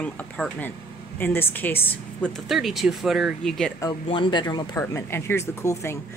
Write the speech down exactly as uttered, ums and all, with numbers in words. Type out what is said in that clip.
Apartment. In this case, with the thirty-two footer, you get a one bedroom apartment. And here's the cool thing.